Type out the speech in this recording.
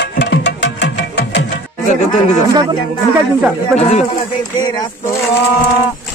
ఇంకా.